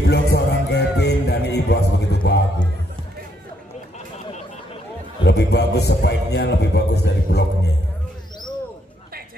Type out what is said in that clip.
Blok seorang Kevin dan Ibas begitu bagus. Lebih bagus spike-nya, lebih bagus dari bloknya.